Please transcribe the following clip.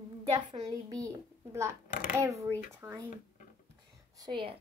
Definitely beat black every time. So yeah.